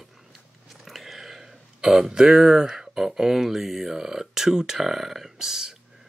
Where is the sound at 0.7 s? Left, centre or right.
Centre.